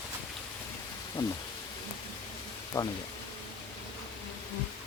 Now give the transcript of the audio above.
കണ്ടോ, കാണിക്കാം.